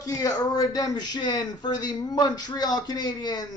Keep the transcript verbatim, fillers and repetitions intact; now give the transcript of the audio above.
Redemption for the Montreal Canadiens.